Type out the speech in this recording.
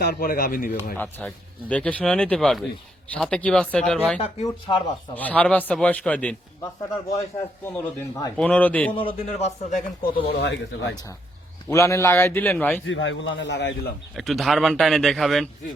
তারপরে গাভী নিবে ভাই। আচ্ছা, দেখে শুনে নিতে পারবে। সাথে কি বাচ্চা এটার ভাই? একটা কিউট ষাঁড় বাচ্চা ভাই। ষাঁড় বাচ্চা, বয়স কয়দিন? বাচ্চাটার বয়স আজ 15 দিন ভাই। 15 দিন। 15 দিনের বাচ্চা দেখেন কত বড় হয়ে গেছে ভাই। আচ্ছা, উলানে লাগাই দিলেন ভাই? জি ভাই, উলানে লাগাই দিলাম। একটু ধারবান টাইনে দেখাবেন। জি।